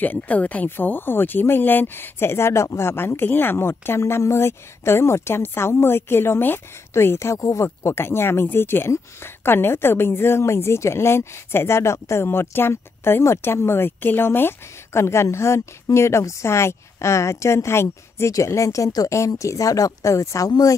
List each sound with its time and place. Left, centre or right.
0.0 s speech: centre
7.3 s speech: left
7.6 s speech: left